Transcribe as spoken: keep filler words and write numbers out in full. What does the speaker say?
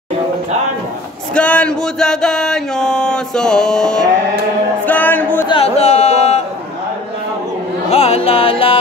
Skan butaka nyoso. Skan butaka. Halala.